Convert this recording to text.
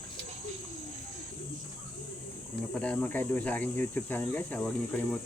Kung napadaan man kayo doon sa aking YouTube channel guys, huwag niyo kalimutan.